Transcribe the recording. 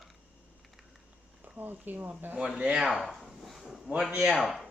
พ่อกินหมดแล้ว หมดแล้ว หมดแล้ว